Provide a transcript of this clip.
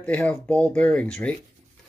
They have ball bearings, right?